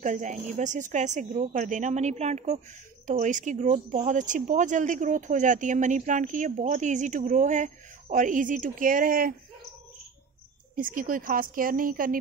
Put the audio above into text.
निकल जाएंगी। बस इसको ऐसे ग्रो कर देना मनी प्लांट को, तो इसकी ग्रोथ बहुत अच्छी, बहुत जल्दी ग्रोथ हो जाती है मनी प्लांट की। ये बहुत easy to grow है और easy to care है, इसकी कोई ख़ास केयर नहीं करनी।